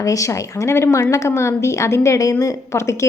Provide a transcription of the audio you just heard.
ആവേശമായി. അങ്ങനെ അവർ മണ്ണൊക്കെ മാന്തി അതിന്റെ ഇടയിൽ നിന്ന് പുറത്തേക്ക്.